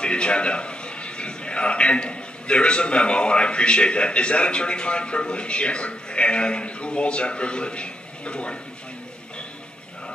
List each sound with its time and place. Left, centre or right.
0.0 s a man's voice: centre